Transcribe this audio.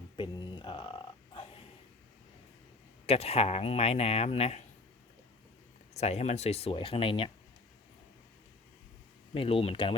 เป็น กระถางไม้น้ำนะ ใส่ให้มันสวยๆข้างในเนี้ย ไม่รู้เหมือนกันว่า